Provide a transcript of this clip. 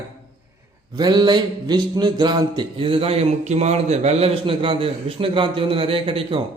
வெள்ளை விஷ்ணு கிராந்தி, இதுதான் முக்கியமானது. வெள்ளை விஷ்ணு கிராந்தி, விஷ்ணு கிராந்தி வந்து நிறைய கிடைக்கும்.